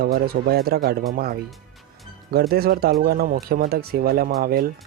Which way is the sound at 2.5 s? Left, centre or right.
Right.